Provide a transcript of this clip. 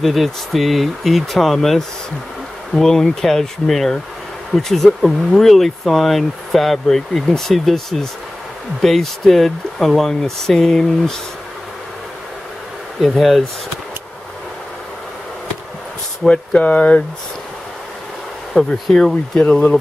That it's the E. Thomas wool and cashmere, which is a really fine fabric. You can see this is basted along the seams. It has sweat guards. Over here we get a little